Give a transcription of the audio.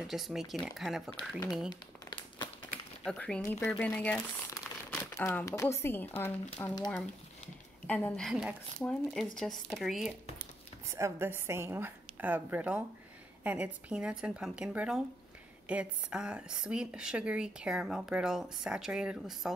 Just making it kind of a creamy bourbon, I guess. But we'll see on warm. And then the next one is just three of the same brittle, and it's peanuts and pumpkin brittle. It's sweet, sugary caramel brittle saturated with